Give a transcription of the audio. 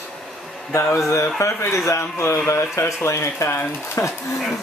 That was a perfect example of turtling a can.